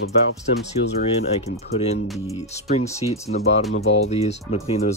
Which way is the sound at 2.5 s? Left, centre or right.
Left.